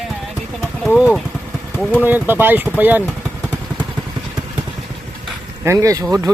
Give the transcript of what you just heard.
Dito na pala. Oo. Huwag mo na yan, papayos ko pa yan. Yan guys, hud.